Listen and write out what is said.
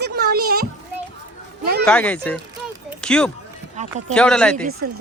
माऊली आहे. काय घ्यायचंय? क्यूब. आता केवढ्याला आहे ते? दिसेल.